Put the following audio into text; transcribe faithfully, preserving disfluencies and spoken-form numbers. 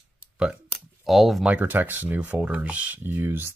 But all of Microtech's new folders use